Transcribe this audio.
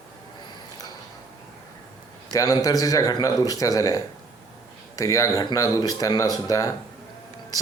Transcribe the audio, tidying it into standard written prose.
त्यानंतरच्या ज्या घटना दुरुस्त्या झाल्या, तर या घटना दुरुस्त्यांनासुद्धा.